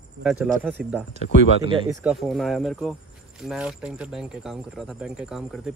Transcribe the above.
मैं चला था सीधा। अच्छा, कोई बात नहीं। इसका फोन आया मेरे को, मैं उस टाइम पे बैंक के काम कर रहा था, बैंक के काम करते।